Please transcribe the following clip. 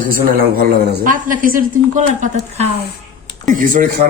খিচুড়ি নাহলে আমার ভালো লাগে না যে। পাতলা খিচুড়ি তুমি কলার পাতা খাও। খিচুড়ি খাওয়ার।